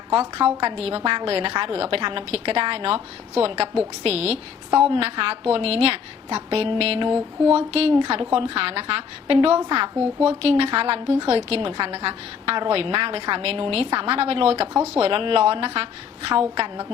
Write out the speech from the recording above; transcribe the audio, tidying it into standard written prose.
ก็เข้ากันดีมากๆเลยนะคะ หรือเอาไปทำน้ำพริกก็ได้เนาะส่วนกระปุกสีส้มนะคะ ตัวนี้เนี่ยจะเป็นเมนูคั่วกลิ้งค่ะทุกคนค่ะนะคะ เป็นด้วงสาคูคั่วกลิ้งนะคะรันเพิ่งเคยกินเหมือนกันนะคะ อร่อยมากเลยค่ะ เมนูนี้สามารถเอาไปโรยกับข้าวสวยร้อนๆนะคะ เข้ากัน